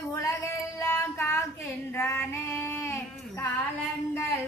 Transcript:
உலகெல்லாம் காக்கின்றானே. காலங்கள்.